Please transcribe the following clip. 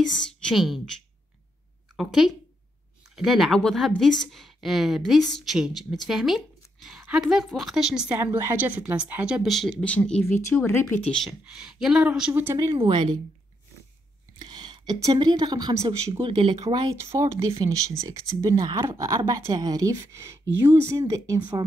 Change، okay؟ لا لا، عوضها ب this change. متفاهمين؟ هكذا وقتاش نستعملوا حاجة في بلاصة حاجة باش نيفيتيو ال repetition. يلا نروحوا نشوفوا التمرين الموالي. التمرين رقم 5 وش يقول؟ قال لك write four definitions، اكتب لنا أربع تعاريف using the information.